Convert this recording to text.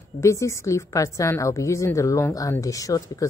Basic sleeve pattern, I'll be using the long and the short because